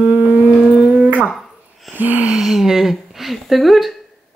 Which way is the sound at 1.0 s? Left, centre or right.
Right.